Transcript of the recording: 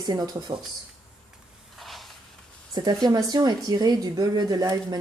C'est notre force. Cette affirmation est tirée du Buried Alive.